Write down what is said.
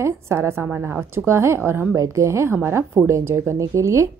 सारा सामान आ चुका है और हम बैठ गए हैं हमारा फूड एंजॉय करने के लिए।